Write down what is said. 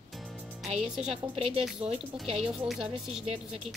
Aí esse eu já comprei 18, porque aí eu vou usar nesses dedos aqui.